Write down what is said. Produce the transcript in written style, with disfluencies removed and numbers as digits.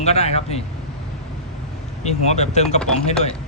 ก็ได้ครับนี่ มีหัวแบบเติมกระป๋องให้ด้วย